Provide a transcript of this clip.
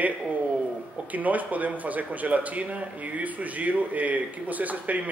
O que nós podemos fazer com gelatina, e eu sugiro que vocês experimentem.